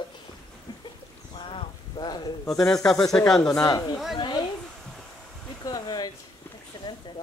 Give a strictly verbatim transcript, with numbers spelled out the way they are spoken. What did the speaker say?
Wow. No tenés café secando, nada. Right? You cover it. Excelente.